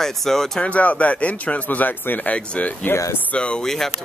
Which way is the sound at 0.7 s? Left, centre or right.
Left.